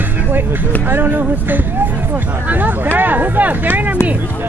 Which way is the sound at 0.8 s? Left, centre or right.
Right.